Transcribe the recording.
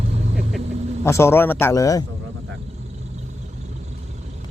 เอา200มาตักเลย 200มาตัก